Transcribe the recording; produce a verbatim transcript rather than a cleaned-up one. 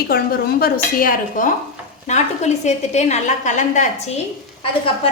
குழம்பு ரொம்ப ருசியாக இருக்கும். நாட்டுக்கோழி சேர்த்துட்டு நல்லா கலந்தாச்சு. அதுக்கப்புறம்.